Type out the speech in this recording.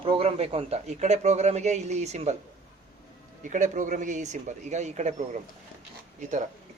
Program ಬೇಕು ಅಂತ. ಈ ಕಡೆ ಪ್ರೋಗ್ರಾಮಿಗೆ ಇಲ್ಲಿ ಈ ಸಿಂಬಲ್, ಈ ಕಡೆ ಪ್ರೋಗ್ರಾಮಿಗೆ ಈ ಸಿಂಬಲ್. ಈಗ ಈ ಕಡೆ ಪ್ರೋಗ್ರಾಮ್ ಈ ಥರ.